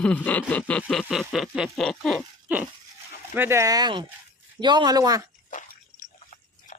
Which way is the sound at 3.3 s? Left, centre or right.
Centre.